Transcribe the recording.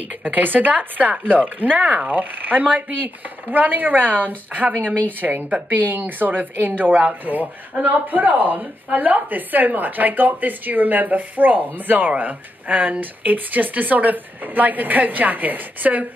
Okay, so that's that look. Now, I might be running around having a meeting, but being sort of indoor, outdoor, and I'll put on, I love this so much. I got this, do you remember, from Zara, and it's just a sort of like a coat jacket. So